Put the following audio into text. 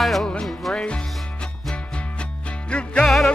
And grace. You've got to.